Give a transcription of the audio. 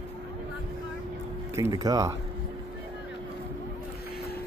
Kingda Ka.